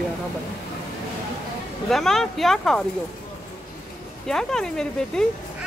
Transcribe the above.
प्यारा बना। ज़ैमा क्या खा रही हो? क्या खा रही मेरी बेटी?